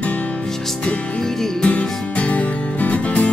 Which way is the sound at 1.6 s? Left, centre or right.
Left.